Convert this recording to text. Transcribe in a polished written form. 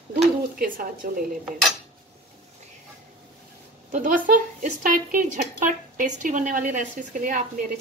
दूध के साथ जो ले लेते हैं। तो दोस्तों, इस टाइप की झटपट टेस्टी बनने वाली रेसिपीज के लिए आप मेरे